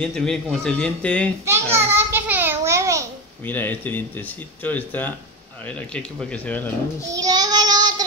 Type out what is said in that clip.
Diente, miren cómo está el diente. Tengo dos que se me mueven. Mira, este dientecito está... A ver, aquí para que se vea la luz. Y luego el otro.